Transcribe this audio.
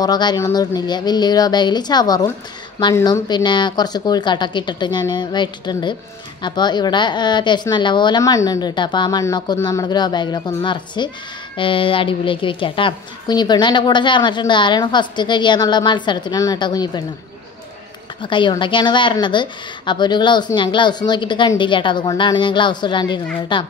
കാര്യങ്ങളൊന്നും ഇടുന്നില്ല. വലിയ ഗ്രോ ബാഗിൽ ചവറും മണ്ണും പിന്നെ കുറച്ച് കോഴിക്കാട്ടൊക്കെ ഇട്ടിട്ട് ഞാൻ ഇട്ടിട്ടുണ്ട്. അപ്പോൾ ഇവിടെ അത്യാവശ്യം നല്ലപോലെ മണ്ണുണ്ട് കേട്ടോ. അപ്പോൾ ആ മണ്ണൊക്കെ ഒന്ന് നമ്മുടെ ഗ്രോ ബാഗിലൊക്കെ ഒന്ന് നിറച്ച് അടിപൊളിയാക്കി വെക്കാം കേട്ടോ. കുഞ്ഞിപ്പെണ്ണും എന്റെ കൂടെ ചേർന്നിട്ടുണ്ട്. ആരാണ് ഫസ്റ്റ് കഴിയാന്നുള്ള മത്സരത്തിലാണ് കേട്ടോ കുഞ്ഞിപ്പെണ്ണ്. അപ്പോൾ കൈ കൊണ്ടൊക്കെയാണ് വരണത്. അപ്പോൾ ഒരു ഗ്ലൗസ്, ഞാൻ ഗ്ലൗസ് നോക്കിയിട്ട് കണ്ടില്ല കേട്ടോ, അതുകൊണ്ടാണ് ഞാൻ ഗ്ലൗസ് ഇടാണ്ടിരുന്നത് കേട്ടോ.